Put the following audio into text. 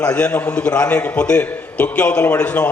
అజయన్న ముందుకు రానియకపోతే తొక్కి అవతల పడేసిన.